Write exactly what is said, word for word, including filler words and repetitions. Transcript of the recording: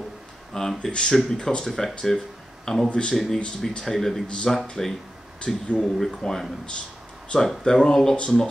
Um, it should be cost effective, and obviously it needs to be tailored exactly to your requirements. So there are lots and lots.